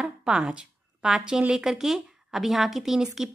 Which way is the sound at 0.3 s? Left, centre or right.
Centre.